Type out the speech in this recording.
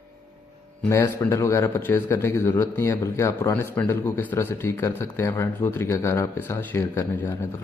नया स्पिंडल वगैरह परचेज़ करने की ज़रूरत नहीं है, बल्कि आप पुराने स्पिंडल को किस तरह से ठीक कर सकते हैं फ्रेंड्स, वो तरीकाकार आपके साथ शेयर करने जा रहे हैं। तो।